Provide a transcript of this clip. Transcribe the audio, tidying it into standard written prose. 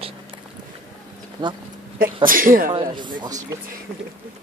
No.